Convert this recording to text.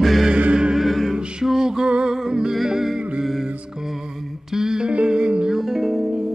Sugar mill is continued.